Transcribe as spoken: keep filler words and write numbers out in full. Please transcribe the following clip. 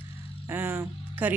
ಕರಿ.